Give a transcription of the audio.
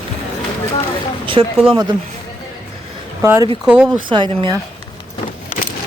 Çöp bulamadım. Bari bir kova bulsaydım ya.